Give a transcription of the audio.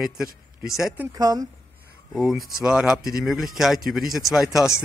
Resetten kann. Und zwar habt ihr die Möglichkeit, über diese zwei Tasten